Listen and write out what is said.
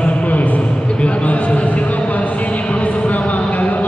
Поясом. 15. Серов Арсений, Брусов Роман.